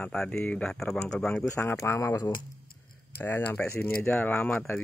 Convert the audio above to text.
Tadi udah terbang-terbang itu sangat lama bosku. Saya nyampe sini aja lama tadi.